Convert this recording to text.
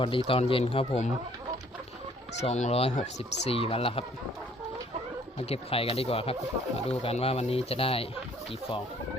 วัสดีตอนเย็นครับผม 264 วันแล้วครับ มาเก็บไข่กันดีกว่าครับ มาดูกันว่าวันนี้จะได้กี่ฟอง